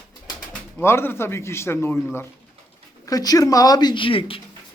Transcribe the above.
Vardır tabii ki işlerinde oyunlar. Kaçırma abicik.